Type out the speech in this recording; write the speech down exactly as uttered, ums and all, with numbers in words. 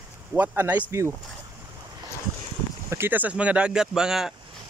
What a nice view. Makita sa mga dagat ba nga.